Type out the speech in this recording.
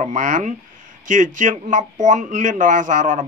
ប្រមាណជាជាង10,000លានដុល្លារសហរដ្ឋ។